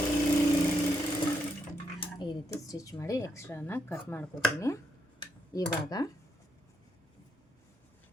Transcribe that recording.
ಈ ರೀತಿ ಸ್ಟಿಚ್ ಮಾಡಿ ಎಕ್ಸ್ಟ್ರಾನ ಕಟ್ ಮಾಡ್ಕೋತೀನಿ. ಇವಾಗ.